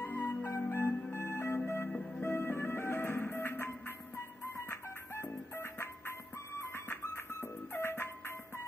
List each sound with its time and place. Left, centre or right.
0.0 s music: left